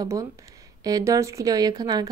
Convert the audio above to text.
Sabun. 4 kilo yakın.